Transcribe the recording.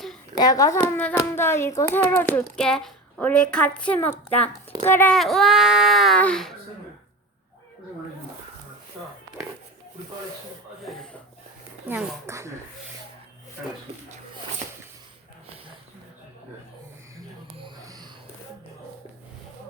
내가 선물 상자 이거 새로 줄게. 우리 같이 먹자. 그래, 우와. 고생 많으십니다. 자, 우리 빨리 치고 빠져야겠다. 그냥 네. 알겠습니다. 네.